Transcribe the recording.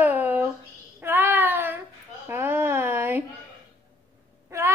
Hi.